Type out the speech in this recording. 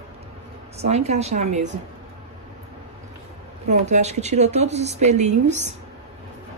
Só encaixar mesmo. Pronto, eu acho que tirou todos os pelinhos.